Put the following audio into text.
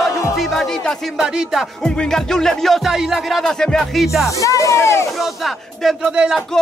Soy un sibarita sin varita, un Wingardium Leviosa y la grada se me agita. Se destroza dentro de la.